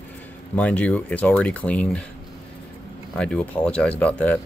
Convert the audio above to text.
Mind you, it's already cleaned. I do apologize about that.